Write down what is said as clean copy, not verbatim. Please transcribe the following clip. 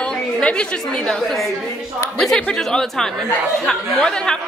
Maybe it's just me though, because we take pictures all the time, and more than half of